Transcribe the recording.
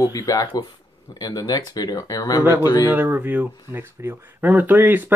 We'll be back with in the next video. And remember, we're back with another review next video. Remember, 3.